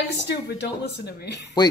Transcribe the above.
I'm stupid, don't listen to me. Wait.